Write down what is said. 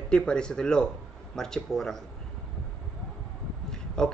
ఎట్టి పరిస్థితుల్లో మర్చిపోరాదు. ఓకే.